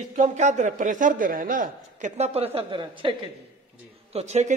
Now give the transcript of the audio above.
इसको हम क्या दे रहे हैं, प्रेशर दे रहे हैं ना। कितना प्रेशर दे रहे हैं, 6 kg। जी। तो 6 kg।